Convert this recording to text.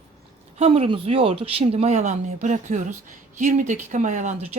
Hamurumuzu yoğurduk. Şimdi mayalanmaya bırakıyoruz. 20 dakika mayalandıracağız.